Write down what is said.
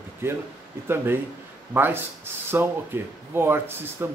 Pequena e também, mas são o quê? Vórtices também.